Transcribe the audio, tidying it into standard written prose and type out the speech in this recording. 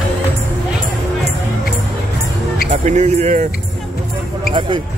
Happy New Year. Happy.